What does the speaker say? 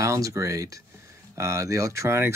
Sounds great. The electronics.